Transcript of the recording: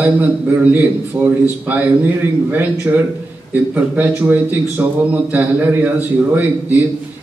Climate Berlin for his pioneering venture in perpetuating Soghomon Tehlirian's heroic deed.